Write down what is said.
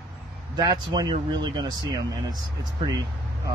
That's when you're really going to see them, and it's pretty.